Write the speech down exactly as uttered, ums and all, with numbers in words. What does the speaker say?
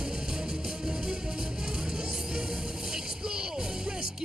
Explore! Rescue!